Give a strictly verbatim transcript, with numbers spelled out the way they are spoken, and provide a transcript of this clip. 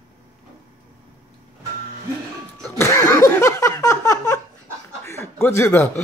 고지다.